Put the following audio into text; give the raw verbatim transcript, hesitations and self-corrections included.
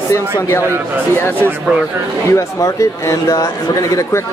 Samsung Galaxy S's for U S market, and uh, we're gonna get a quick